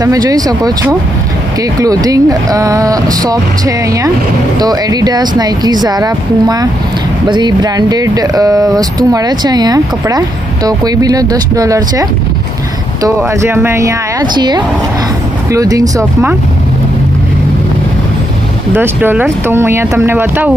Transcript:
તમે જોઈ શકો છો કે ક્લોધિંગ શોપ છે અહીંયા. તો એડિડાસ, નાઇકી, ઝારા, પુમા બધી બ્રાન્ડેડ વસ્તુ મળે છે અહીંયા, કપડાં. તો કોઈ બી લો, $10 છે. તો આજે અમે અહીંયા આવ્યા છીએ ક્લોધિંગ શોપમાં, $10. તો હું અહીંયા તમને બતાવું.